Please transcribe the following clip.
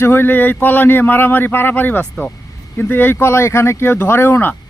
হইলে এই কলা নিয়ে মারামারি পারাপারি বাঁচত, কিন্তু এই কলা এখানে কেউ ধরেও না।